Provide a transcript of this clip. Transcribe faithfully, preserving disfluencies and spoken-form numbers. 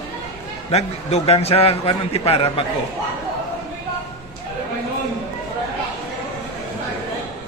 Nagdugang siya kuan Antipara bag-o.